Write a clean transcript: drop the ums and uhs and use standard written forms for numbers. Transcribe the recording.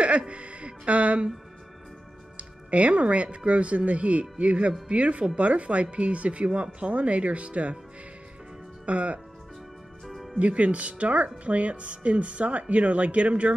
Amaranth grows in the heat. You have beautiful butterfly peas if you want pollinator stuff. You can start plants inside, you know, like get them